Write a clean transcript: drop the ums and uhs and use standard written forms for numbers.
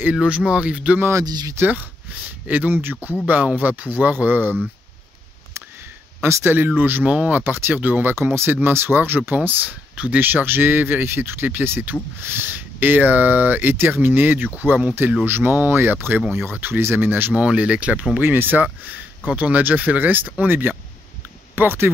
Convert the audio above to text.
Et le logement arrive demain à 18 h. Et donc du coup, bah, on va pouvoir installer le logement à partir de... On va commencer demain soir, je pense. Tout décharger, vérifier toutes les pièces et tout. Et terminer du coup à monter le logement. Et après, bon, il y aura tous les aménagements, l'élec, la plomberie. Mais ça, quand on a déjà fait le reste, on est bien. Portez-vous.